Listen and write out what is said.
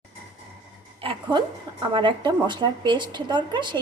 এখন আমার একটা মশলার পেস্ট দরকার, সেই